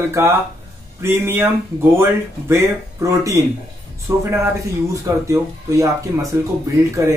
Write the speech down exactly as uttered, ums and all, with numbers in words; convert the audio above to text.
का premium gold whey protein. So friend, अगर आप इसे यूज करते हो तो ये आपके मसल को बिल्ड करेगा।